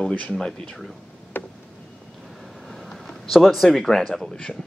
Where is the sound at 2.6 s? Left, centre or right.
Centre.